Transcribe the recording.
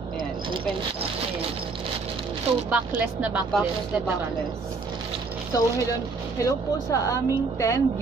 Ayan, open siya. Ayan. So, backless na backless. Backless na backless. So, hello, hello po sa aming 10.